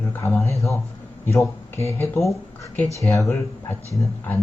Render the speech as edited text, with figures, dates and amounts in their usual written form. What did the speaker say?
감안해서 이렇게 해도 크게 제약을 받지는.